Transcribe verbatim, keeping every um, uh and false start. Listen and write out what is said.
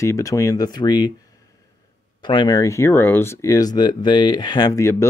Between the three primary heroes is that they have the ability.